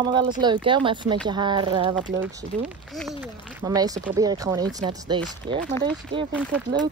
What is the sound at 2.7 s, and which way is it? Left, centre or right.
Speech, centre.